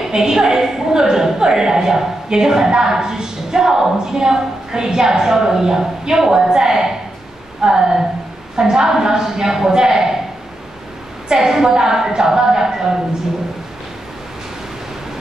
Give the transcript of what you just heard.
每一个人工作者个人来讲，也是很大的支持。就好我们今天可以这样交流一样，因为我在很长很长时间，我在中国大陆找不到这样交流的机会。